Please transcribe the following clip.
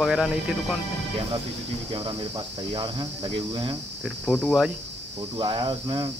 वगैरह नहीं थी दुकान पे? Camera, CCTV camera मेरे पास तैयार हैं, लगे हुए हैं। फिर फोटो आज? फोटो आया उसमें।